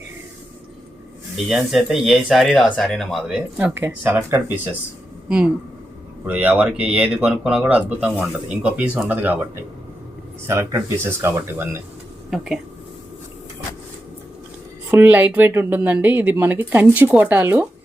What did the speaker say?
Designs అయితే ఏ శారీ ఆ శారీనే Madhavi. Selected pieces. ఇప్పుడు ఎవరికి ఏది కొనుక్కున్నా కూడా అద్భుతంగా ఉంటుంది. ఇంకో పీస్ ఉండదు కాబట్టి, సెలెక్టెడ్ పీసెస్ కాబట్టి ఇవన్నీ. Okay, full light weight ఉంటుందండి. ఇది మనకి కంచి కోటాలు.